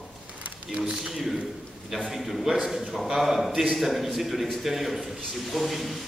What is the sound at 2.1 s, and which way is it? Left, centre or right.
A man's voice, centre.